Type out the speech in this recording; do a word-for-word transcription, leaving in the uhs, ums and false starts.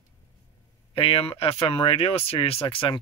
A M F M radio, Sirius X M.